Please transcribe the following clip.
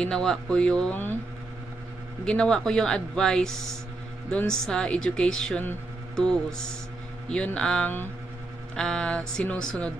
Ginawa ko yung advice doon sa education tools. Yun ang sinusunod.